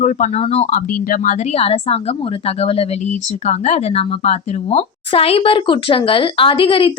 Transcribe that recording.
பண்ணணும் அப்படின்ற மாதிரி அரசாங்கம் ஒரு தகவலை வெளியிட்டிருக்காங்க. அதை நம்ம பார்த்துருவோம். சைபர் குற்றங்கள் அதிகரித்து